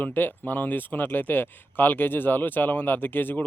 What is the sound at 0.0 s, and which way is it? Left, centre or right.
Speech, left.